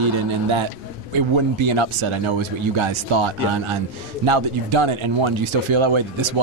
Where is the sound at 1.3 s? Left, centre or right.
Right.